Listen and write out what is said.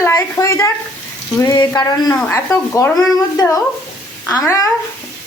Like হয়ে যাক, কারণ এত গরমের মধ্যেও আমরা।